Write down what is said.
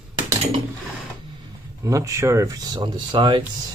I'm not sure if it's on the sides.